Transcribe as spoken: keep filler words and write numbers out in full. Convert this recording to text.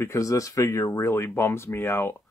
Because this figure really bums me out.